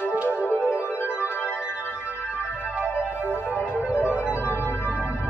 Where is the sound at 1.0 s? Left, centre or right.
Left.